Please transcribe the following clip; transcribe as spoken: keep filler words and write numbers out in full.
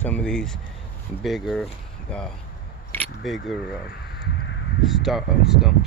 Some of these bigger, uh, bigger uh, st- uh, stumps.